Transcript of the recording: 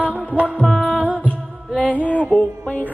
งพลมา แล้วบุกไป